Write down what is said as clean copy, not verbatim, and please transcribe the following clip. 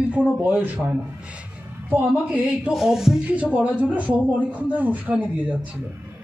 কোনো বয়স হয় না। তো আমাকে একটু অফবিট কিছু করার জন্য সোহম অনেকক্ষণ ধরে উস্কানি দিয়ে যাচ্ছিল।